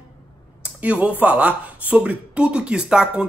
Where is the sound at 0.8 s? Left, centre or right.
Right.